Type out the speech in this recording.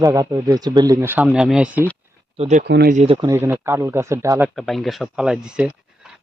জায়গা। তো এটা হচ্ছে বিল্ডিং এর সামনে আমি আইছি। তো দেখুন, এই যে দেখুন, এখানে কাঁঠাল গাছের ডাল একটা বাইঙ্গা সব ফালাই দিছে।